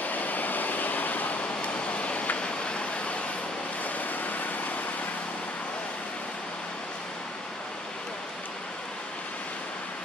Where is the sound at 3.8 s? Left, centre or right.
Left.